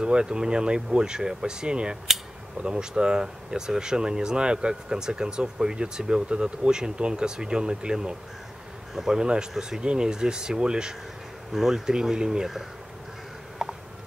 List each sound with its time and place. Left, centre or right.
0.0 s speech: right
11.5 s speech: centre
13.6 s a sound: centre